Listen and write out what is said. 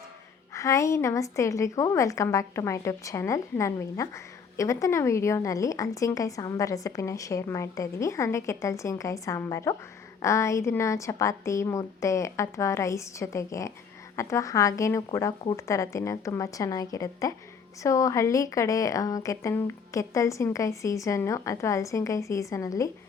Hi, ನಮಸ್ತೆ ಎಲ್ರಿಗೂ. Welcome back to my YouTube channel. ನಾನು ವೀಣಾ. ಇವತ್ತಿನ ವೀಡಿಯೋನಲ್ಲಿ ಹಲಸಿನಕಾಯಿ ಸಾಂಬಾರು ರೆಸಿಪಿನ ಶೇರ್ ಮಾಡ್ತಾಯಿದ್ದೀವಿ. ಅಂದರೆ ಕೆತ್ತಲ್ಸಿನಕಾಯಿ ಸಾಂಬಾರು. ಇದನ್ನು ಚಪಾತಿ, ಮುದ್ದೆ ಅಥವಾ ರೈಸ್ ಜೊತೆಗೆ ಅಥವಾ ಹಾಗೇನೂ ಕೂಡ ಕೂಟ್ ಥರ ತಿನ್ನೋಕೆ ತುಂಬ ಚೆನ್ನಾಗಿರುತ್ತೆ. ಸೊ ಹಳ್ಳಿ ಕಡೆ ಕೆತ್ತಲ್ಸಿನಕಾಯಿ ಸೀಸನ್ನು ಅಥವಾ ಹಲಸಿನಕಾಯಿ ಸೀಸನಲ್ಲಿ.